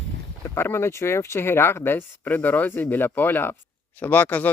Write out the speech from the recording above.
Тепер ми ночуємо в Чигирях десь при дорозі біля поля. Собака.